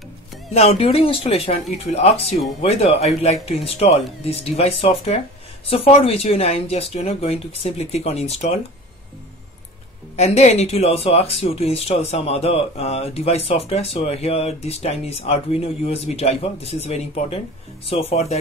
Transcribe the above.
Now during installation, it will ask you whether I would like to install this device software. So for which I'm just going to simply click on install. And then it will also ask you to install some other device software. So here this time is Arduino USB driver. This is very important. So for that